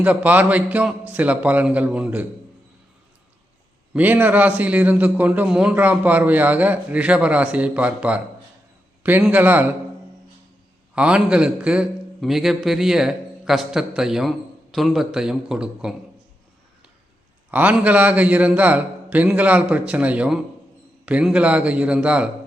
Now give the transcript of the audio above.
இந்த பார்வைக்கும் சில பலன்கள் உண்டு. மீன ராசியில் இருந்து கொண்டு மூன்றாம் பார்வையாக ரிஷப ராசியை பார்ப்பார். பெண்களால் ஆண்களுக்கு மிகப்பெரிய கஷ்டத்தையும் துன்பத்தையும் கொடுக்கும். ஆண்களாக இருந்தால் பெண்களால் பிரச்சனையும், பெண்களாக இருந்தால்